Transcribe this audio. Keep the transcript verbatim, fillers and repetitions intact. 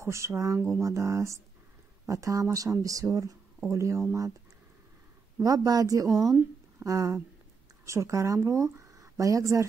Хушранг омадааст ва таъмашам бисёр олӣ омад. Ва баъди он шуркарамро ба як зарф.